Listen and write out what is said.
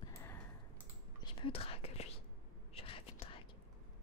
Il me drague, lui. Je rêve, il me drague.